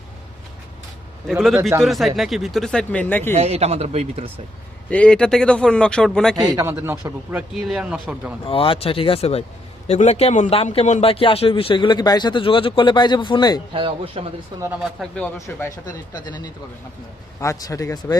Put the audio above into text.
এগুলো তো ভিতরের সাইড নাকি? ভিতরের সাইড মেইন নাকি? হ্যাঁ, এটা আমাদের ভিতরের সাইড। এটা থেকে তো নকশা উঠবো নাকি? হ্যাঁ, এটা আমাদের নকশা উঠবো, পুরো ক্লিয়ার নকশা উঠবে আমাদের। ও আচ্ছা, ঠিক আছে ভাই। এগুলা কেমন দাম, কেমন বা কি আসল বিষয়, এগুলো কি ভাইয়ের সাথে যোগাযোগ করলে পাই যাবো ফোনে? হ্যাঁ, অবশ্যই আমাদের স্ক্রিন নাম্বার থাকবে, অবশ্যই ভাইয়ের সাথে রেটটা জেনে নিতে পারবেন আপনারা। আচ্ছা ঠিক আছে ভাই।